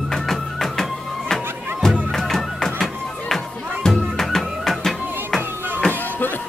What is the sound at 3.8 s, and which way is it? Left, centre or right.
Music, centre.